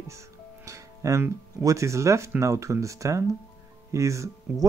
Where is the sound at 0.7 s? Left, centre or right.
Right.